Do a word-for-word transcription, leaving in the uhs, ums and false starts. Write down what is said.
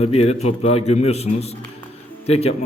Bir yere toprağa gömüyorsunuz. Tek yapmanız